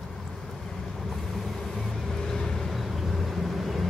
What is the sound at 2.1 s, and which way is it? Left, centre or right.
Vehicle, centre.